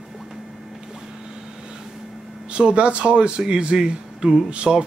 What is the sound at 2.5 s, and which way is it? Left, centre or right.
Speech, right.